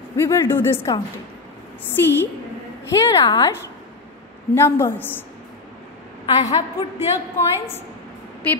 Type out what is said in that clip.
We will do this counting. See, here are numbers. I have put their coins, paper.